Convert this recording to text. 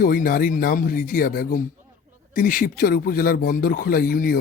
ওই নারীর নাম রিজিয়া বেগম। তিনি শিবচর উপজেলার বন্দরখোলা ইউনিয়ন।